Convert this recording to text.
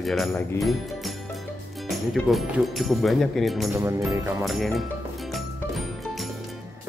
Jalan lagi. Ini cukup banyak ini teman-teman, ini kamarnya ini.